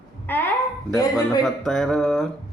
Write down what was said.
డబ్బులు పత్తారు.